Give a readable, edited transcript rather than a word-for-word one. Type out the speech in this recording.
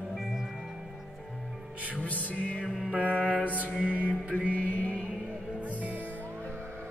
To see him as he bleeds.